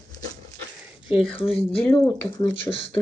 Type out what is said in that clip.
Я їх розділю так на частини.